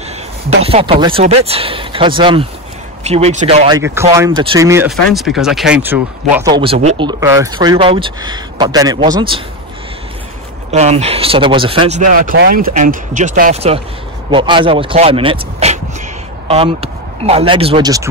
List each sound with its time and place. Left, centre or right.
0.7 s speech: centre
10.7 s speech: centre